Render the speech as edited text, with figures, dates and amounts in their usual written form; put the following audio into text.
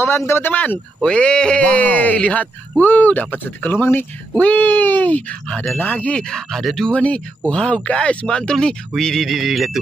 Kelomang teman-teman. Wih, lihat. Wuh, dapat satu kelomang nih. Wih, ada lagi, ada dua nih. Wow guys, mantul nih. Wih, lihat tuh.